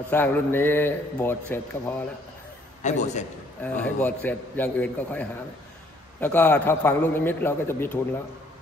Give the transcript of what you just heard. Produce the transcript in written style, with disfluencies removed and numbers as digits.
สร้างรุ่นนี้โบสถ์เสร็จก็พอแล้ว ให้โบสถ์เสร็จ ให้โบสถ์เสร็จอย่างอื่นก็ค่อยหา แล้วก็ถ้าฟังลูกนิมิตเราก็จะมีทุนแล้ว